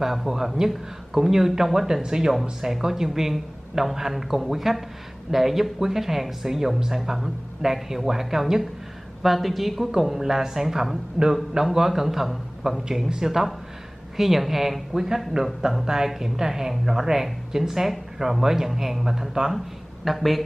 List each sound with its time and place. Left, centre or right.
0.0 s a woman's voice: centre
20.1 s a woman's voice: centre